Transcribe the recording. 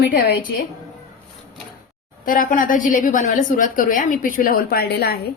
ठेवायची आहे. तर आपण आता जिलेबी बनवायला सुरुवात करूया. मी पिशवीला होल पाडलेला आहे.